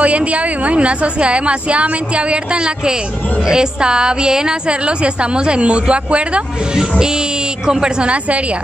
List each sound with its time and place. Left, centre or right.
0.0 s a woman's voice: right